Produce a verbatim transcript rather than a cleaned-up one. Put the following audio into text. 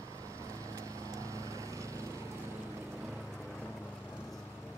(no speech)